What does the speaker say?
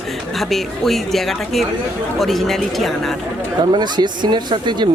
ভাবে ওই জায়গাটাকে অরিজিনালিটি আনার। তার মানে শেষ সিনের সাথে যে।